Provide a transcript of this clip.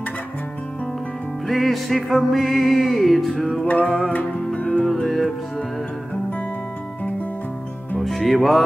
Please see for me to one who lives there, for she